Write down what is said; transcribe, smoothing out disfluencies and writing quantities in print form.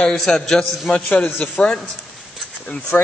Tires have just as much tread as the front, and